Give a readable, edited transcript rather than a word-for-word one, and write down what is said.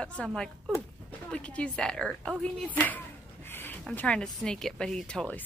So I'm like, ooh, we could use that, or oh, he needs that. I'm trying to sneak it, but he totally